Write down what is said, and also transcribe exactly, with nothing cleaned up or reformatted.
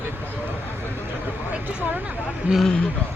একটু সরো না। হুম।